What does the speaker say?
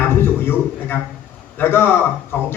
ผู้สูงอายุนะครับ แล้วก็ของ